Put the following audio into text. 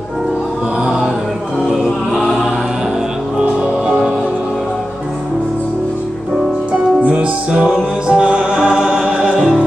Bottom of my heart. No summer's high.